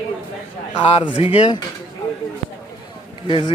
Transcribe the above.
আর ঝিঙে কেজি।